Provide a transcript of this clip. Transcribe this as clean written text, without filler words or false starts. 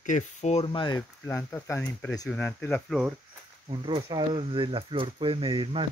Qué forma de planta tan impresionante la flor. Un rosado donde la flor puede medir más.